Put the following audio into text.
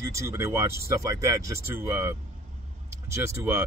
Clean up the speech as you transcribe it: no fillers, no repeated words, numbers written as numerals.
YouTube and they watch stuff like that just to